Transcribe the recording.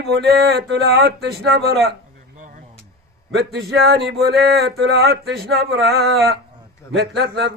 بوليت ولا عدتش نبرة، بالتجاني بوليت ولا عدتش نبرة، نتلثلث.